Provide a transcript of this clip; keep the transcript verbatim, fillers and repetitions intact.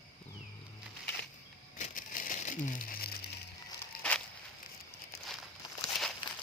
อืม